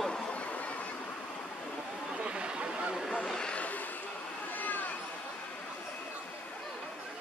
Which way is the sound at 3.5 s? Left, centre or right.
Left.